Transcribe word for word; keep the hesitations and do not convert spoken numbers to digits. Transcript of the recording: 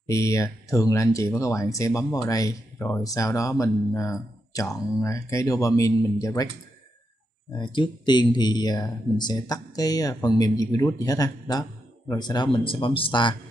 Thì thường là anh chị và các bạn sẽ bấm vào đây, rồi sau đó mình chọn cái dopamine mình jailbreak. À, trước tiên thì mình sẽ tắt cái phần mềm diệt virus gì hết ha. Đó, rồi sau đó mình sẽ bấm start.